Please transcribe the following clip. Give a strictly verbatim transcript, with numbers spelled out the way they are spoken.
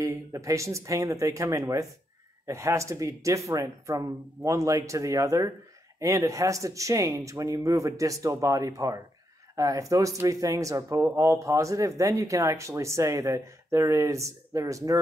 The patient's pain that they come in with. It has to be different from one leg to the other, and it has to change when you move a distal body part. Uh, if those three things are po- all positive, then you can actually say that there is there is nerve.